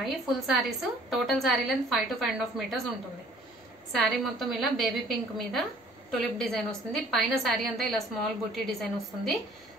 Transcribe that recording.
Full saris total sari length 5 to 5.5 meters ఉంటుంది. శారీ మొత్తం ఇలా బేబీ పింక్ మీద టులిప్ డిజైన్ వస్తుంది. పైన శారీ అంతా ఇలా స్మాల్ బూటీ డిజైన్ వస్తుంది.